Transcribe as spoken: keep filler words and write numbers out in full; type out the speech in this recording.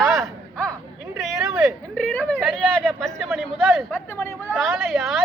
ஆ, இன்று இரவு இன்று இரவு சரியாக பத்து மணி முதல் பத்து மணி முதல் காலை.